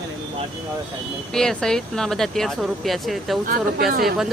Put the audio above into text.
પેર સહિતના બધા 1300 રૂપિયા છે, 1400 રૂપિયા છે.